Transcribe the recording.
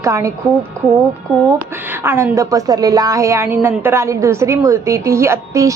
आणि खूप खूप खूप आनंद पसरलेला आहे. आणि नंतर आली दुसरी मूर्ती, तीही अतिशय.